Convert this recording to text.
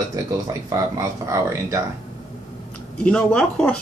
That goes like 5 miles per hour and die. You know what? I crossed.